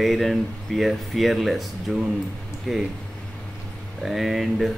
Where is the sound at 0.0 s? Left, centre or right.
Centre.